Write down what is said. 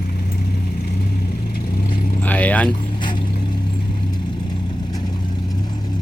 Ayan.